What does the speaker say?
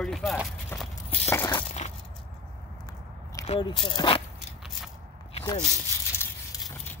35, 35, 70.